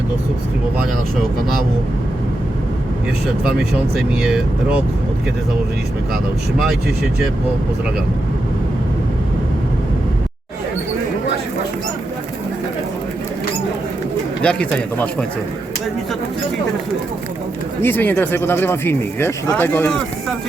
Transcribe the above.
Do subskrybowania naszego kanału. Jeszcze 2 miesiące i minie rok, od kiedy założyliśmy kanał. Trzymajcie się ciepło, pozdrawiamy. W jakiej cenie to masz w końcu? Powiedz mi, co cię interesuje. Nic mnie nie interesuje, tylko nagrywam filmik, wiesz? Do tego. No, sam.